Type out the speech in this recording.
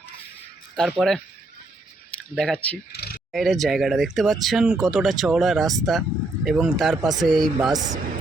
তারপরে দেখাচ্ছি বাইরের জায়গাটা, দেখতে পাচ্ছেন কতটা চওড়া রাস্তা এবং তার পাশে এই বাস।